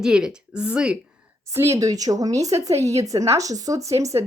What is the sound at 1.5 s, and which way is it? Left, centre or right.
A woman's voice, right.